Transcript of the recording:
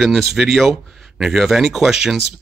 In this video, and if you have any questions,